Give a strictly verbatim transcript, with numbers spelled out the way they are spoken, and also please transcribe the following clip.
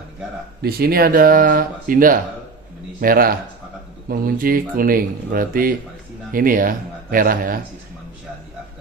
Di sini ada pindah merah, mengunci kuning, berarti ini ya merah ya.